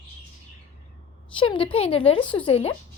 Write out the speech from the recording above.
Şimdi peynirleri süzelim.